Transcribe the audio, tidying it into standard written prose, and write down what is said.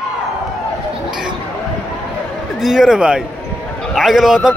Diyore bhai. Agelo.